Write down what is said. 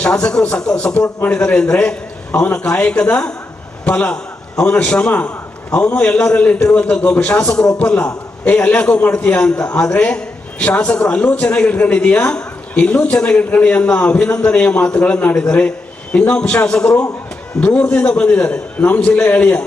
ಶಾಸಕರು ಸಪೋರ್ಟ್ ಮಾಡಿದ್ದಾರೆ ಅಂದರೆ ಅವನ ಕಾಯಕದ ಫಲ, ಅವನ ಶ್ರಮ, ಅವನು ಎಲ್ಲರಲ್ಲಿ ಇಟ್ಟಿರುವಂಥದ್ದು. ಒಬ್ಬ ಶಾಸಕರು ಒಪ್ಪಲ್ಲ, ಏ ಅಲ್ಯಾಕೋ ಮಾಡ್ತೀಯಾ ಅಂತ. ಆದರೆ ಶಾಸಕರು ಅಲ್ಲೂ ಚೆನ್ನಾಗಿ ಇಟ್ಕೊಂಡಿದೀಯಾ, ಇಲ್ಲೂ ಚೆನ್ನಾಗಿ ಇಟ್ಕೊಂಡಿಯ ಅನ್ನೋ ಅಭಿನಂದನೆಯ ಮಾತುಗಳನ್ನು ಆಡಿದ್ದಾರೆ. ಇನ್ನೊಬ್ಬ ಶಾಸಕರು ದೂರದಿಂದ ಬಂದಿದ್ದಾರೆ, ನಮ್ಮ ಜಿಲ್ಲೆ ಅಳಿಯ.